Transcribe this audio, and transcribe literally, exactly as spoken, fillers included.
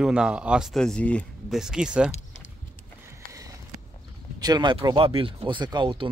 Una astăzi deschisă. Cel mai probabil o să caut un